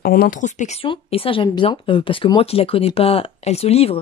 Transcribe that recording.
En introspection, et ça j'aime bien, parce que moi qui la connais pas, elle se livre.